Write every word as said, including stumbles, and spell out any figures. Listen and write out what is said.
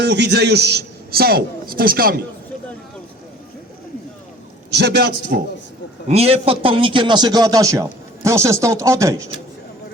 Widzę, już są z puszkami. Żebractwo. Nie pod pomnikiem naszego Adasia. Proszę stąd odejść.